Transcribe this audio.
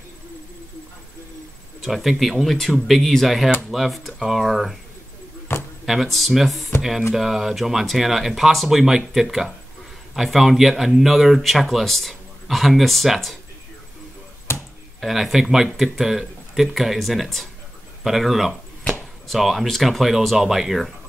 So I think the only two biggies I have left are Emmitt Smith and Joe Montana, and possibly Mike Ditka. I found yet another checklist on this set. And I think Mike Ditka is in it, but I don't know. So I'm just going to play those all by ear.